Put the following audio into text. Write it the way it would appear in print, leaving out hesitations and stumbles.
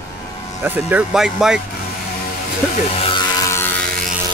That's a dirt bike. Look at it.